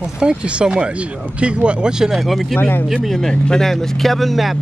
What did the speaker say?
Well, thank you so much. Keith, what's your name? Let me give me your name. My name is Kevin Mapp.